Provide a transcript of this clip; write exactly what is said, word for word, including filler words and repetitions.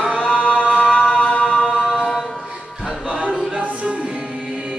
Calvarul lasuni.